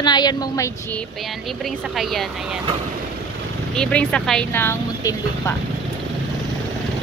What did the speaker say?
Patunayan mong may jeep. Ayan, libreng sakay yan. Ayan. Libreng sakay ng Muntinlupa.